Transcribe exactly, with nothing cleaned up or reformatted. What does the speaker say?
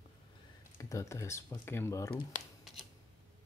Kita tes pakai yang baru.